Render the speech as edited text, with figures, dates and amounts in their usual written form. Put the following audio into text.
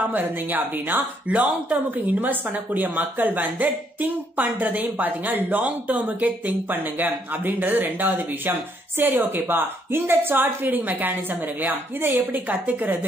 இருந்தீங்க அப்படின்னா long டேர்முக்கு invest பண்ணக்கூடிய மக்கள் வந்து திங்க் பண்றதையும் பாத்தீங்கன்னா லாங் டேர்முக்கே திங்க் பண்ணுங்க அப்படின்றது ரெண்டாவது விஷயம். சரி, ஓகேப்பா, இந்த chart reading mechanism இருக்கு இல்லையா, இதை எப்படி கத்துக்கிறது?